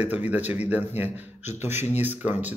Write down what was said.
To widać ewidentnie, że to się nie skończy.